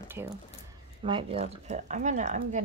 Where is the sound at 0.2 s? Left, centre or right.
Centre.